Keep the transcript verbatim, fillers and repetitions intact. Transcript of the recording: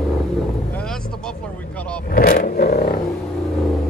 And that's the muffler we cut off.